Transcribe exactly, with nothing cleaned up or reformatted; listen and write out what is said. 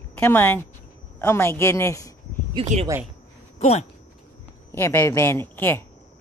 Come on. Oh my goodness. You get away. Go on. Here, baby bandit. Here.